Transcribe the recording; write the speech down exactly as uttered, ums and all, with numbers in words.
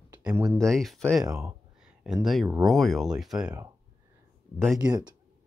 And when they fail, and they royally fail, they get